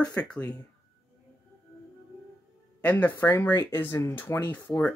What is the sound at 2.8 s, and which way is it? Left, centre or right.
Speech, centre.